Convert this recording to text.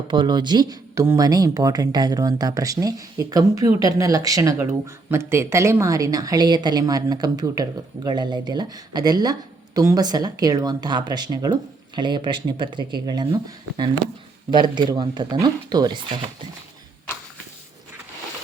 ಟೊಪೊಲಜಿ ತುಂಬಾ ಇಂಪಾರ್ಟೆಂಟ್ ಆಗಿರುವಂಥ ಪ್ರಶ್ನೆ. ಈ ಕಂಪ್ಯೂಟರ್ನ ಲಕ್ಷಣಗಳು ಮತ್ತು ಹಳೆಯ ತಲೆಮಾರಿನ ಕಂಪ್ಯೂಟರ್ಗಳೆಲ್ಲ ಇದೆಯಲ್ಲ, ಅದೆಲ್ಲ ತುಂಬ ಸಲ ಕೇಳುವಂತಹ ಪ್ರಶ್ನೆಗಳು. ಹಳೆಯ ಪ್ರಶ್ನೆ ಪತ್ರಿಕೆಗಳನ್ನು ನಾನು ಬರೆದಿರುವಂಥದ್ದನ್ನು ತೋರಿಸ್ತಾ ಹೋಗ್ತೇನೆ.